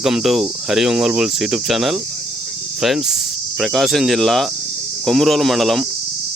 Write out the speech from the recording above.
Welcome to Hari Ongole Bulls YouTube channel. Friends, Prakasam జిల్లా కొమరోలు మండలం.